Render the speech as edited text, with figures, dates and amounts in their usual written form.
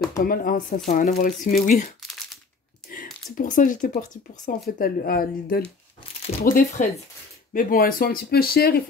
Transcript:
Peut être pas mal. Ah, ça n'a rien à voir ici, mais oui. C'est pour ça que j'étais partie pour ça, en fait, à Lidl. C'est pour des fraises. Mais bon, elles sont un petit peu chères. Il faut